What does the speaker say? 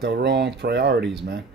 The wrong priorities, man.